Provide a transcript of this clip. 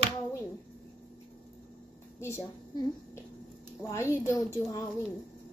Halloween? Lisa, why you don't do Halloween?